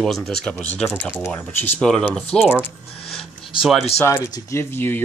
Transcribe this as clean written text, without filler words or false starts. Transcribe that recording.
Wasn't this cup, it was a different cup of water, but she spilled it on the floor. So I decided to give you